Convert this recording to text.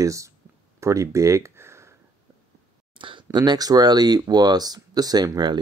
Is pretty big. The next rally was the same rally.